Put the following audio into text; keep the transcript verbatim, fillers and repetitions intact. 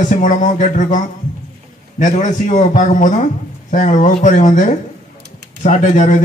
மூலமாகவும் கேட்டிருக்கோம். நேற்று கூட சிஓ பார்க்கும்போதும் சார் எங்களுக்கு வகுப்பறை வந்து ஷார்ட்டேஜ் அறுபது.